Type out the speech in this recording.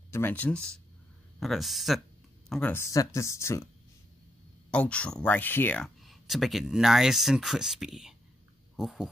Dimensions. I'm gonna set this to ultra right here to make it nice and crispy.